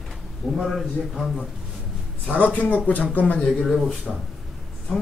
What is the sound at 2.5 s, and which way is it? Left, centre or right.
Speech, left.